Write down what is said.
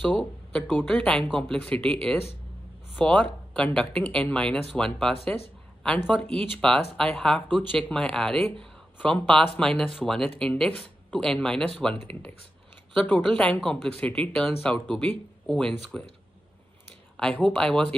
So the total time complexity is for conducting n minus 1 passes, and for each pass I have to check my array from pass minus 1th index to n minus 1th index. So the total time complexity turns out to be O(n) square. I hope I was